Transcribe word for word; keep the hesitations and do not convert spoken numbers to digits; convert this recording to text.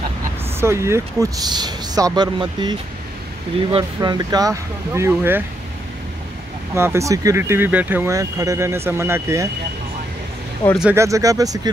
सो ये कुछ Sabarmati river front का व्यू है। वहाँ पे सिक्योरिटी भी बैठे हुए हैं, खड़े रहने से मना किए हैं और जगह जगह पे सिक्योरिटी।